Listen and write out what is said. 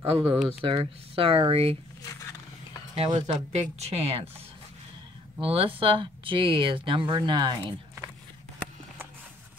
A loser. Sorry. That was a big chance. Melissa G is number 9.